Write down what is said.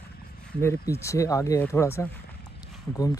मेरे पीछे आगे है थोड़ा सा घूम।